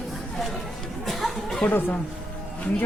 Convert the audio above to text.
ఫొటోసా?